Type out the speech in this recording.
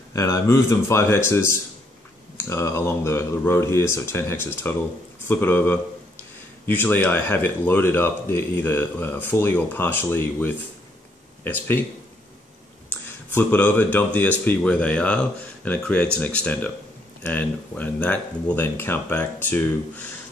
And I move them 5 hexes along the road here, so 10 hexes total. Flip it over. Usually I have it loaded up either fully or partially with SP. Flip it over, dump the SP where they are, and it creates an extender. And that will then count back to